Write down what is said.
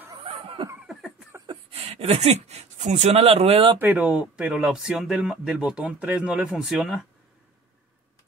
Es decir, funciona la rueda, pero la opción del botón 3 no le funciona.